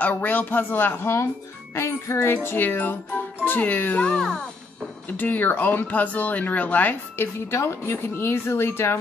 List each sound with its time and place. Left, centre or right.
0.0 s speech: left
1.8 s speech: left
2.3 s speech: left
4.0 s a child's voice: centre
5.1 s speech: left
7.5 s speech: left